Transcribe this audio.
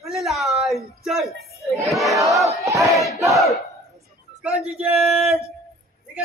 Candidate.